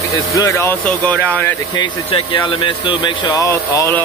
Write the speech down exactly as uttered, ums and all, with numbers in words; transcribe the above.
It's good to also go down at the case and check your elements too. Make sure all, all of